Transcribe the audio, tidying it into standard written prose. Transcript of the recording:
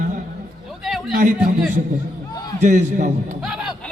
नाही थांबू शकत जयेश गाव.